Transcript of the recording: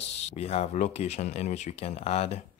We have location in which we can add.